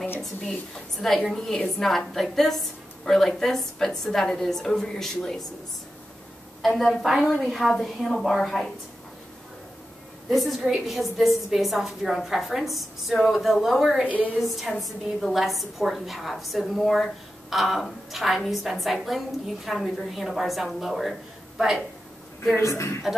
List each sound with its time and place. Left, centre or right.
0.2 s a woman's voice: centre
6.6 s a woman's voice: centre
10.3 s a woman's voice: centre
22.6 s a woman's voice: left